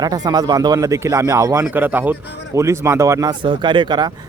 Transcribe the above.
मराठा समाज बांधवांना देखील आम्ही आवाहन करत आहोत, पोलीस बांधवांना सहकार्य करा.